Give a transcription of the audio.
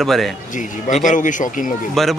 बर्बर है। जी, बर्बर हो गए शौकीन लोग। बर्बर।